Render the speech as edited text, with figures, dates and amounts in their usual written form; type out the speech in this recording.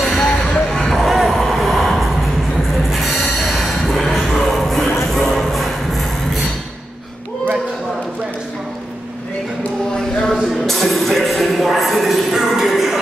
Retro, retro. Selection in this building.